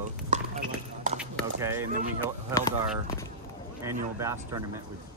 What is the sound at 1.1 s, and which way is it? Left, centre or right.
Speech, centre.